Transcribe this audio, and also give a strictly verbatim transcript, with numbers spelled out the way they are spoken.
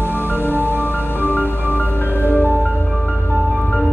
(no speech)